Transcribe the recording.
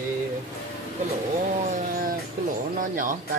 Thì cái lỗ nó nhỏ. Đây.